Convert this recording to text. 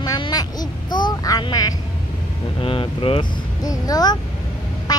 Mama itu ama. Terus? Itu.